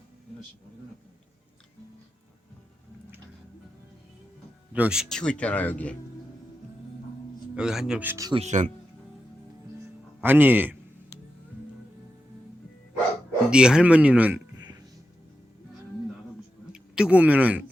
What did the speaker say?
저 시키고 있잖아, 여기. 여기 한 점 시키고 있어. 아니, 네 할머니는 뜨거우면은.